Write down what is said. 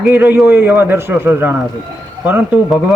રહ્યો હોય એવા દ્રશ્યો સર્જાણા છે. પરંતુ ભગવાન.